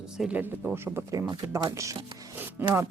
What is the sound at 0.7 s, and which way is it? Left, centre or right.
Speech, right.